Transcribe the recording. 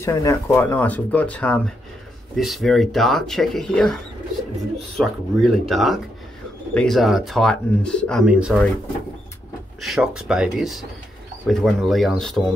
Turned out quite nice. We've got this very dark checker here. It's like really dark. These are Titans, I mean, sorry, Shox babies with one of Leon Storm.